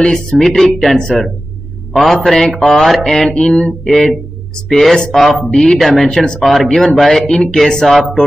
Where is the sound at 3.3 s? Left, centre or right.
Left.